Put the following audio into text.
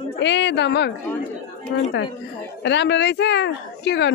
ए दमक, अन्त राम्रो रहेछ। के गर्नु?